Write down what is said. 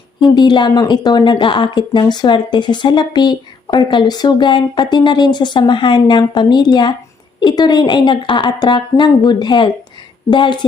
Hindi lamang ito nag-aakit ng swerte sa salapi or kalusugan, pati na rin sa samahan ng pamilya. Ito rin ay nag-a-attract ng good health dahil.